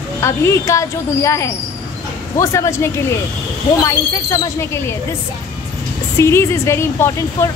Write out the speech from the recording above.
अभी का जो दुनिया है वो समझने के लिए, वो माइंडसेट समझने के लिए this series is very important for.